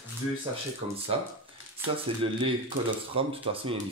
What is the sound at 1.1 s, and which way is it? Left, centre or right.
Speech, centre.